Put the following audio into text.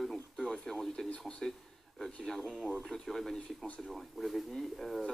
Donc deux références du tennis français qui viendront clôturer magnifiquement cette journée. Vous l'avez dit.